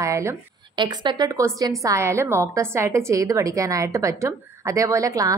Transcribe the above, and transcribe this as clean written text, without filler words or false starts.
ആയാലും expected questions ആയാലും mock test ആയിട്ട് ചെയ്ത് പഠിക്കാനായിട്ട് പറ്റും. അതേപോലെ ക്ലാസ്.